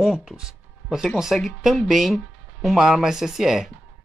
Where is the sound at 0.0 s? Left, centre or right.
Centre.